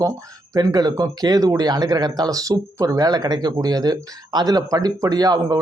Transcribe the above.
பெண்களுக்கும் கேதுவுடைய அனுகிரகத்தால் சூப்பர் வேலை கிடைக்கக்கூடியது. அதில் படிப்படியாக அவங்க.